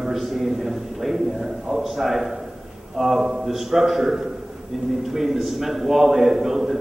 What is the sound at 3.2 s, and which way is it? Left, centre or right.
Speech, centre.